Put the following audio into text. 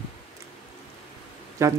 Chanh.